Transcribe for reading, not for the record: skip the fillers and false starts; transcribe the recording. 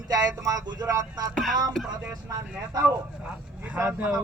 પંચાયતમાં ગુજરાતના તમામ પ્રદેશના નેતાઓ કિસાન.